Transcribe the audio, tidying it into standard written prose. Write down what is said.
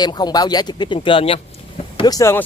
Em không báo giá trực tiếp trên kênh nha. Nước sơn.